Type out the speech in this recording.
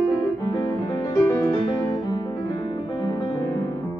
(no speech)